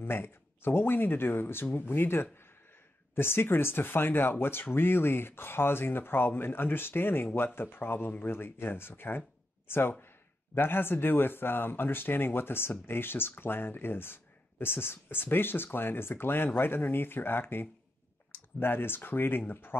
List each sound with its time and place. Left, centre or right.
0.0 s speech: left